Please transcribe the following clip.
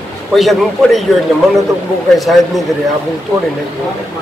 પૈસા હું પડી ગયો એટલે મને તો બહુ કંઈ સાહેબ નહીં કરી, આ બધું તોડી નાખ્યું.